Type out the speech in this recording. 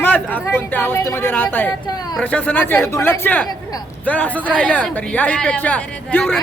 समाज आज कोणत्या अवस्थेमध्ये राहत आहे? प्रशासनाचे हे दुर्लक्ष जर असंच राहिलं तर याही पेक्षा तीव्र.